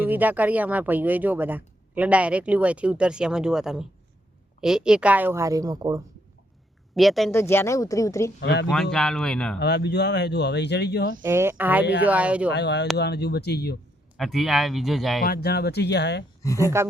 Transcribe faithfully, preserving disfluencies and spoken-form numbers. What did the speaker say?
સુવિધા કરી અમારા ભાઈઓએ જો બધા, એટલે ડાયરેક્ટલી વયથી ઉતરશે. એમાં જુઓ તમે, એ એક આવ્યો હારે મકોડો, બે ત્રણ તો જ્યાં નહીં ઉતરી ઉતરી. ફોન હવે આ બીજો ચાલુ હોય ને. હવે આ બીજો આવે છે, જો હવે ઈ ચડી ગયો હે. એ આ બીજો આવ્યો જો. આવ્યો આવ્યો જો, આનો જીવ બચી ગયો. આથી આ બીજો જાય. પાંચ જણા બચી ગયા હે. એક આ.